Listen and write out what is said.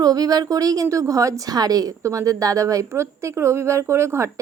রবিবার করেই কিন্তু ঘর ঝাড়ে তোমাদের দাদাভাই, প্রত্যেক রবিবার করে ঘরটা।